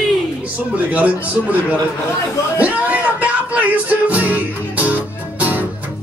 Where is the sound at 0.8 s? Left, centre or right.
Right.